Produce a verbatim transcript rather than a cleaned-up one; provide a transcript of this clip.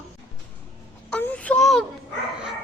Ano sab?